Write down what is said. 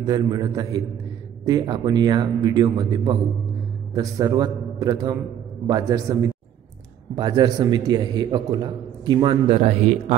दर मिळत आहेत ते आपण या व्हिडिओमध्ये पाहू. तर सर्वात प्रथम बाजार समिती आहे अकोला. किमान दर आहे.